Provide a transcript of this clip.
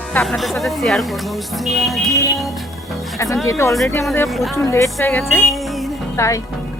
আপনাদের সাথে শেয়ার করব। এখন যেহেতু অলরেডি আমাদের প্রচুর লেট হয়ে গেছে, তাই।